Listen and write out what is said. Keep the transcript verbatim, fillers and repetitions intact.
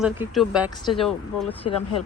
ওদেরকে একটু ব্যাক স্টেজেও বলেছিলাম হেল্প।